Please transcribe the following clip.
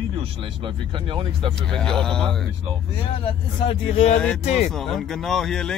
Video schlecht läuft. Wir können ja auch nichts dafür, wenn die Automaten nicht laufen. Ja, das ist halt die Realität. Ne? Und genau hier links.